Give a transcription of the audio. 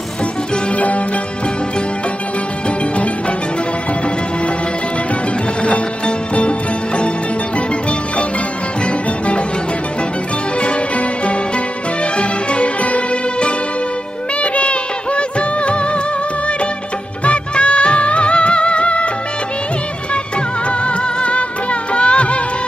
मेरे हुजूर बता मेरी खता क्या है।